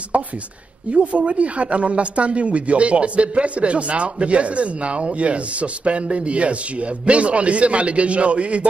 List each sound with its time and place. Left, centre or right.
0.1 s speech: right